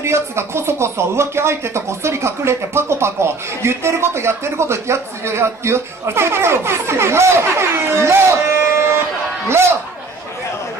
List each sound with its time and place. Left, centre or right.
0.0 s speech: right